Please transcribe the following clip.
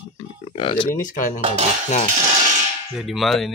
Jadi ini sekalian yang bagus. Nah, Jadi mahal ini.